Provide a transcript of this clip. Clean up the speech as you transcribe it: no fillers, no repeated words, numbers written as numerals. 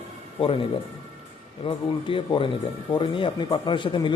পরে নেবেন, এভাবে উল্টিয়ে পরে নেবেন। পরে নিয়ে আপনি পার্টনারের সাথে মিলে।